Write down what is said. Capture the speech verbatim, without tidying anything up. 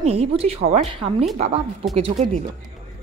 এই বুঝি সবার সামনেই বাবা বকে ঝোঁকে দিল।